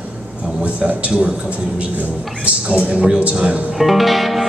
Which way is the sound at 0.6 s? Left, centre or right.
Right.